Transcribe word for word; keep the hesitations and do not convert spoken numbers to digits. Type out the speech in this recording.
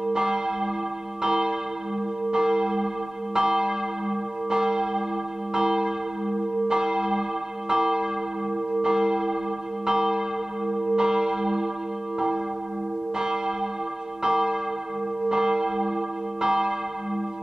(no speech)